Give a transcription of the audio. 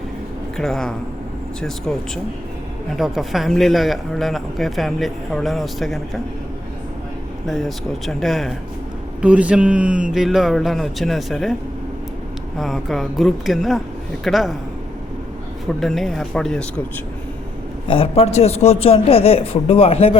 ఇక్కడ చేసుకోవచ్చు. అంటే ఒక ఫ్యామిలీ లాగా ఎవరైనా ఒకే ఫ్యామిలీ ఎవరైనా వస్తే కనుక ఇలా చేసుకోవచ్చు. అంటే టూరిజం దీనిలో ఎవరైనా వచ్చినా సరే ఒక గ్రూప్ కింద ఇక్కడ ఫుడ్ అన్ని ఏర్పాటు చేసుకోవచ్చు. ఏర్పాటు చేసుకోవచ్చు అంటే అదే ఫుడ్ వాళ్ళే.